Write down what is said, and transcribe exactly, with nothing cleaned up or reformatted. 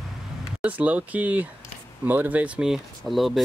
This low-key motivates me a little bit.